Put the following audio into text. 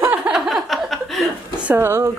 So